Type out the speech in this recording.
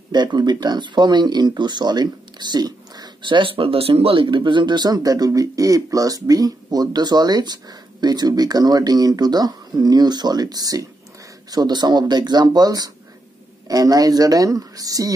That will be transforming into solid C. So as per the symbolic representation, that will be A plus B, both the solids, which will be converting into the new solid C. So the sum of the examples, NiZn,